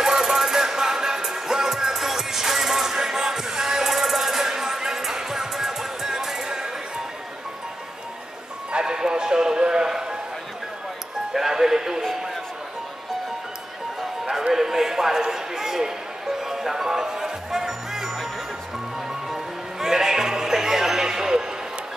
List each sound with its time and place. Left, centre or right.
0.0 s music: centre
8.7 s music: centre
11.3 s music: centre
14.2 s music: centre
14.5 s a sound: centre
19.2 s music: centre